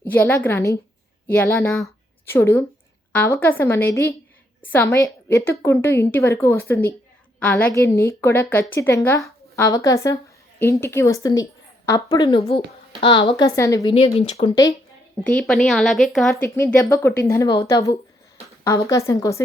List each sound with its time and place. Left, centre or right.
0.0 s a woman's voice: centre
13.9 s speech: left
15.2 s a woman's voice: centre